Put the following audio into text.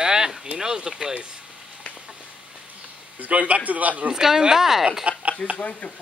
He knows the place. He's going back to the bathroom. He's going back. She's going to.